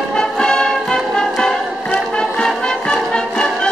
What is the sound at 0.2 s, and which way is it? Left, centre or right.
Music, centre.